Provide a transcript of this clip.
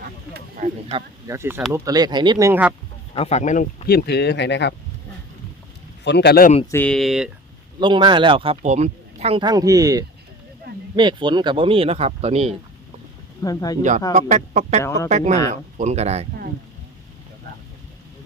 นี่ครับเดี๋ยวสิสรุปตัวเลขให้นิดนึงครับเอาฝากแม่น้องพิมพ์ถือให้นะครับ ฝนก็เริ่มสิ ลงมาแล้วครับ ผมทั้งที่ เมฆฝนกับบ่มีนะครับ ตอนนี้ มันพายุ หยอดป๊อกแป๊กป๊อกแป๊กป๊อกแป๊กมาแล้วฝนก็ได้ ค่ะ